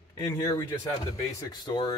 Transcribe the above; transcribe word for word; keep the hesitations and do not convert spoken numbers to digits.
In here we just have the basic storage.